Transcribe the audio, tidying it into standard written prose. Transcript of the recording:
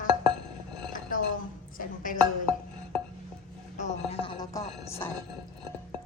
ผักดองใส่ลงไปเลย ดองนะคะ แล้วก็ใส่